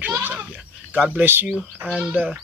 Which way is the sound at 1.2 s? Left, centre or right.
Right.